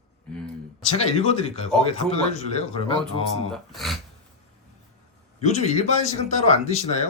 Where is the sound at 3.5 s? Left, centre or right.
Centre.